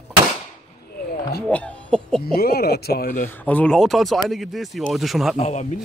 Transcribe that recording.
Mörderteile. Also lauter als so einige Ds, die wir heute schon hatten. Aber